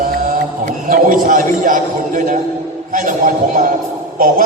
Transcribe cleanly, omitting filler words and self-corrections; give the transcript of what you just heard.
น้องวิชาวิทยาคุณด้วยนะ ให้รางวัลผมมา บอกว่า